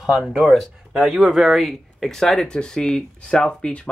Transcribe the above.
Honduras. Now, you were very excited to see South Beach,